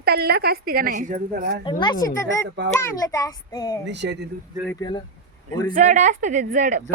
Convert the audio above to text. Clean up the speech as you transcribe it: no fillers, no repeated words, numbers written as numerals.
तल्लक असते का नाही? म्हशीच्या दुधाला पण म्हशीचं दूध जास्त power आहे. चांगलंच असतं. निशायती दूध जरी प्यायला जड असतं ते, जड.